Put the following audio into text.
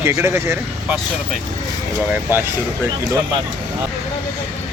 खेकडे कसे रे? 500 रुपये. हे बघा, हे 500 रुपये किलो.